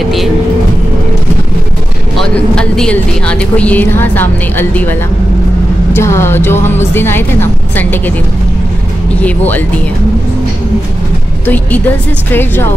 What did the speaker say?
रहती है। और अल्दी, अल्दी, हाँ देखो ये रहा सामने अल्दी वाला, जहाँ जो हम उस दिन आए थे ना संडे के दिन, ये वो अल्दी है। तो इधर से स्ट्रेट जाओ।